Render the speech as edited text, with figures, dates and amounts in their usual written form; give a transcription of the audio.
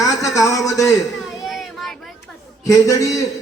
त्याच गावामध्ये खेजडी.